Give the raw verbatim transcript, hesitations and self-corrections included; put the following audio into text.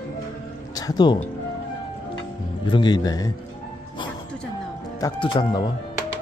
차도 음, 이런 게 있네. 딱 두 잔 나옵니다. 딱 두 장 나와.